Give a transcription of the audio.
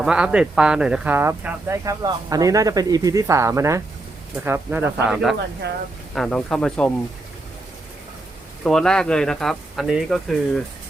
มาอัปเดตปลาหน่อยนะครับ ครับได้ครับลอง อันนี้น่าจะเป็น EP ที่3อะนะครับ น่าจะ3แล้ว ไปดูกันครับ ลองเข้ามาชม ตัวแรกเลยนะครับ อันนี้ก็คือ